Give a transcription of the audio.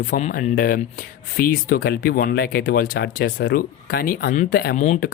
Uniform and ఫీజుతో కలిపి 1 lakh అయితే వాళ్ళు ఛార్జ్ చేస్తారు. కానీ అంత అమౌంట్.